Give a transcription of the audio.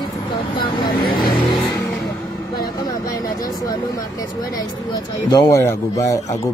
To confirm your But I come and buy na just one, no market, weather is too hot. Don't worry, I go buy. I go.